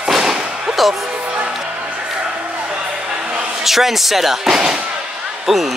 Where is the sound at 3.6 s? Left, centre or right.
Centre.